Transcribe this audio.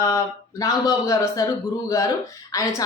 నాగబాబు గారు వస్తారు, గురువు గారు. ఆయన.